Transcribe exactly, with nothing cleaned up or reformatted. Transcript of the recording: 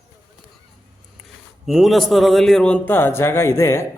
ಮೂಲ ಸ್ಥಳದಲ್ಲಿ ಇರುವಂಥ ಜಾಗ ಇದೆ.